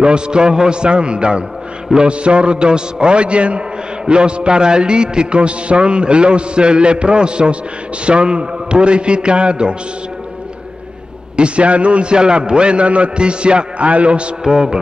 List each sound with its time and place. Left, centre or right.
0.0 s a man's voice: right
11.3 s a man's voice: right
14.4 s speech: centre